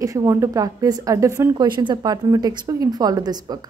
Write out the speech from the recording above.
If you want to practice different questions apart from your textbook, you can follow this book.